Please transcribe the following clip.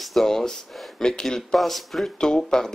Mais qu'il passe plutôt par